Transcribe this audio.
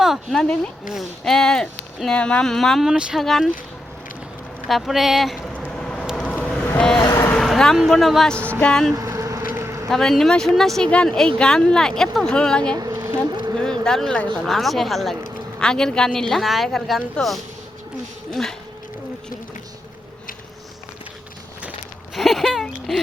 না দিদি? মা মনসা গান, তারপরে রাম বনবাস গান, তারপরে নিমাই সন্ন্যাসী গান, এই গানলা এত ভালো লাগে না? দারুণ লাগে, ভালো, আমাকেও ভালো লাগে। আগের গান ইলা। নায়িকার গান তো।